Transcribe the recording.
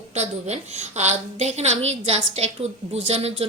ধুবেন। আর দেখেন আমি জাস্ট একটু বোঝানোর জন্য।